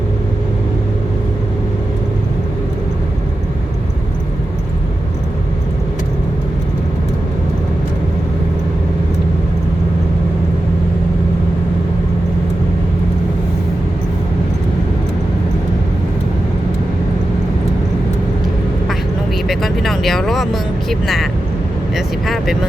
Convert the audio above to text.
ไปน้องวีไปก่อนพี่น้องเดี๋ยวรอเมืองคลิปหน้า เดี๋ยวสิพาไปเมือง